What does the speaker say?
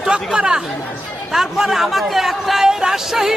Stroke করা, তারপরে আমাকে একটা এই রাজশাহী।